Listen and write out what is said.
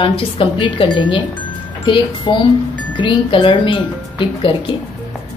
Branches complete कर लेंगे। फिर एक foam green colour में डिप करके।